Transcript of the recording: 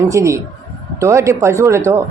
మంచిది. తోటి పశువులతో.